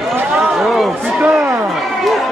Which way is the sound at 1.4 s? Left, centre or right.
Right.